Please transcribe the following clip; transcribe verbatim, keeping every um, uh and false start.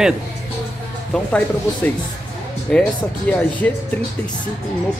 Então tá aí pra vocês. Essa aqui é a G trinta e cinco no